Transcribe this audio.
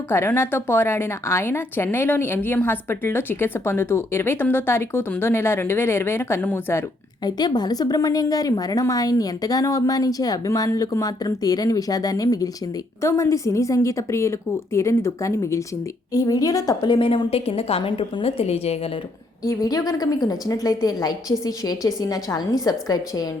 కరోనాతో పోరాడిన ఆయన చెన్నైలోని ఎంజీఎం హాస్పిటల్లో చికిత్స పొందుతూ 29వ తారీఖు 9వ నెల 2020 కన్నుమూశారు. అయితే బాలసుబ్రహ్మణ్యం గారి మరణం ఆయన్ని ఎంతగానో అభిమానించే అభిమానులకు మాత్రం తీరని విషాదాన్నే మిగిల్చింది. ఎంతో మంది సినీ సంగీత ప్రియులకు తీరని దుఃఖాన్ని మిగిల్చింది. ఈ వీడియోలో తప్పులేమైనా ఉంటే కింద కామెంట్ రూపంలో తెలియజేయగలరు. ఈ వీడియో కనుక మీకు నచ్చినట్లయితే లైక్ చేసి, షేర్ చేసి నా ఛానల్ని సబ్స్క్రైబ్ చేయండి.